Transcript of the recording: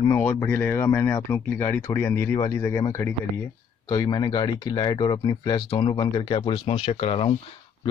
में और बढ़िया लगेगा। मैंने आप लोगों की गाड़ी थोड़ी अंधेरी वाली जगह में खड़ी करी है, तो अभी मैंने गाड़ी की लाइट और अपनी फ्लैश दोनों बंद करके आपको रिस्पॉन्स चेक करा रहा हूँ। जो।